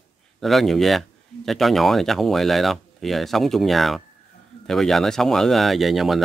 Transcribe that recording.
Nó rất nhiều ve. Chắc chó nhỏ này chắc không ngoại lệ đâu. Thì sống chung nhà. Thì bây giờ nó sống ở về nhà mình.